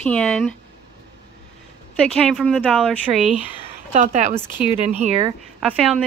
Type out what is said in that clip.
Pin that came from the Dollar Tree. Thought that was cute in here. I found